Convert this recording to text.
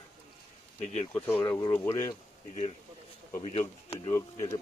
নিজের কথাগুলো বলে নিজের অভিযোগ যেতে।